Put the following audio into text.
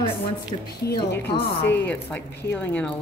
It wants to peel You can off. See it's like peeling in a